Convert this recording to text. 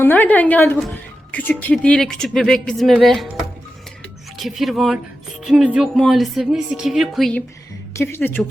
Nereden geldi bu küçük kediyle küçük bebek bizim eve? Kefir var. Sütümüz yok maalesef. Neyse kefir koyayım. Kefir de çok.